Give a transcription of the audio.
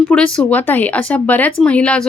पुढे सुरुवात आहे. अशा बऱ्याच महिला अजून.